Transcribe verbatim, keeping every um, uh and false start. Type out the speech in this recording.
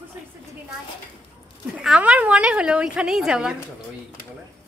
আমার মনে হলো ওইখানেই যাওয়া। চলো, ওই কি বলে।